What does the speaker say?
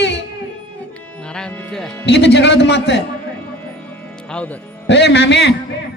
ಇದು ಜಗಳದ ಮಾತ. ಹೌದು. ಏ ಮ್ಯಾಮೆ.